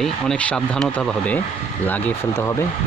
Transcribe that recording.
অনেক সাবধানতাভাবে লাগিয়ে ফেলতে হবে।